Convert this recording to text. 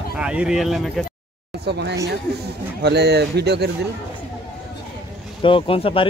हाँ, ये रियल में के सब हैं यहाँ भले वीडियो कर दिल। तो कौन सा पारी?